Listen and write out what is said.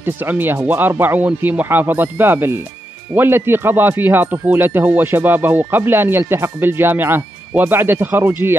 1940 في محافظة بابل، والتي قضى فيها طفولته وشبابه قبل أن يلتحق بالجامعة. وبعد تخرجه.